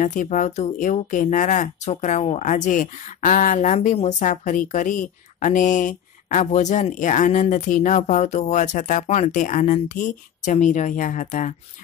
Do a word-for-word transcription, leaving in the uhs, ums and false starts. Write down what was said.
નથી ભાવતું એવું કહેનારા છોકરાઓ આજે આ લાંબી મુસાફરી કરી અને આ ભોજન એ આનંદથી ન ભાવતું હોવા છતાં પણ તે આનંદથી જમી રહ્યા હતા.